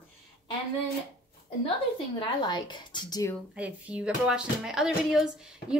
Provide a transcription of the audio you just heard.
And then another thing that I like to do, if you've ever watched any of my other videos, you